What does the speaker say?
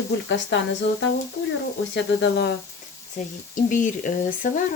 Цибулька стане золотавого кольору. Ось я додала цей імбір, селера.